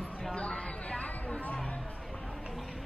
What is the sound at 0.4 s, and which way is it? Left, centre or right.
Chatter, left.